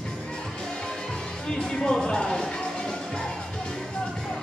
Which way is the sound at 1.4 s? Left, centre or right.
Centre.